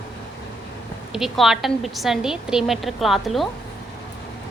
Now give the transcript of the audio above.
ఇవి cotton bits అండి, 3 metre క్లాతులు.